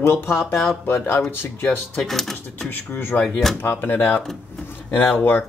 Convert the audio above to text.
Will pop out, but I would suggest taking just the two screws right here and popping it out, and that'll work.